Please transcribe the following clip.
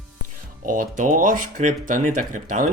Отож, криптани та криптаночки.